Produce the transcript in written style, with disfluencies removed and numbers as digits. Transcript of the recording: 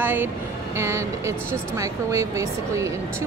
And it's just microwave basically in 2